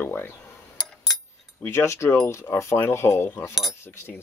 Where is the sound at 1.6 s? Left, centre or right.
Left.